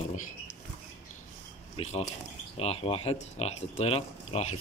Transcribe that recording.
روح، بيخاف. راح واحد، راحت الطيرة، راح.